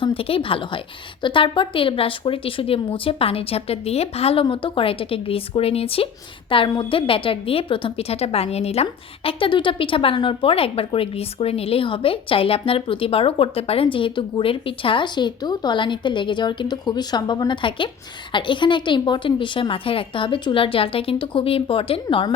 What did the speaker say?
থেকেই ভালো হয়। তো তারপর তেল ব্রাশ করে টিস্যু দিয়ে মুছে পানির ঝাপটা দিয়ে ভালো মতো কড়াইটাকে গ্রিস করে নিয়েছি। তার মধ্যে ব্যাটার দিয়ে প্রথম পিঠাটা বানিয়ে নিলাম। একটা দুইটা পিঠা বানানোর পর একবার করে গ্রিস করে নিলেই হবে। চাইলে আপনারা প্রতিবারও করতে পারেন, যেহেতু গুড়ের পিঠা সেহেতু তলানিতে লেগে যাওয়ার কিন্তু খুবই সম্ভাবনা থাকে। আর এখানে একটা ইম্পর্টেন্ট বিষয় মাথায় রাখতে হবে, চুলার জালটা কিন্তু খুবই ইম্পর্টেন্ট। নর্মাল।